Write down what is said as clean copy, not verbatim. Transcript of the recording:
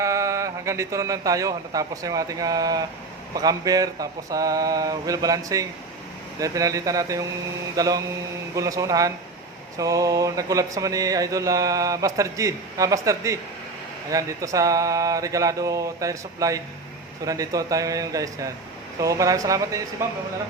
Hanggang dito na lang tayo. Natapos na yung ating pakamber, tapos sa wheel balancing. Dahil pinalitan natin yung dalawang gulong sa unahan. So nag-collapse naman ni Idol Master G, Master D. Ayan, dito sa Regalado Tire Supply. So nandito tayo ngayon, guys. Yan. So maraming salamat din si Ma'am. Wala lang.